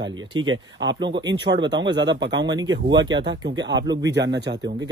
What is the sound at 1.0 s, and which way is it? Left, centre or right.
Speech, centre.